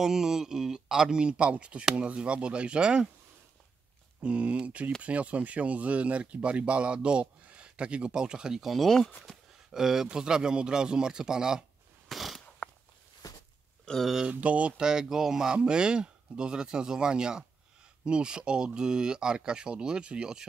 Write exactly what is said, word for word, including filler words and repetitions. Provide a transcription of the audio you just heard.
Admin Pouch to się nazywa bodajże. Czyli przeniosłem się z nerki Baribala do takiego poucha Helikonu. Pozdrawiam od razu Marcepana. Do tego mamy do zrecenzowania nóż od Arka Siodły, czyli od